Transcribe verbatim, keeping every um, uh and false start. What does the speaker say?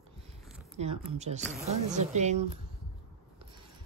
Now I'm just unzipping.